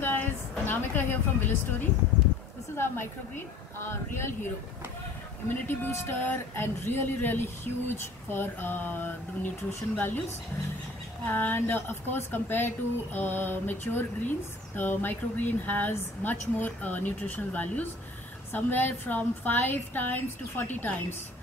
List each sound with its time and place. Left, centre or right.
0.0 s a sound: left
2.7 s speech: left
5.5 s a woman's voice: left
11.2 s a woman's voice: left